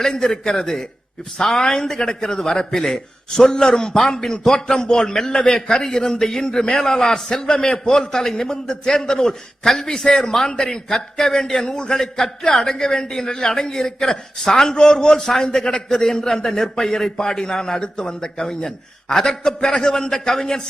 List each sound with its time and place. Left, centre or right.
0.0 s a man's voice: centre